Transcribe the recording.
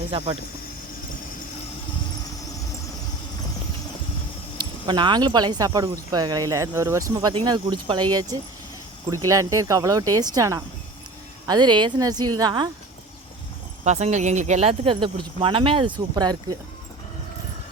சாப்பாடு. இப்போ நாங்களும் பழைய சாப்பாடு குடிச்சு பழையில இந்த ஒரு வருஷமாக பார்த்தீங்கன்னா அது குடிச்சு பழகியாச்சு. குடிக்கலான்ட்டே இருக்கு. அவ்வளோ டேஸ்ட். ஆனால் அது ரேஷன் அரிசியில் தான். பசங்களுக்கு எங்களுக்கு எல்லாத்துக்கும் அதுதான் பிடிச்சி. மனமே அது சூப்பராக இருக்குது.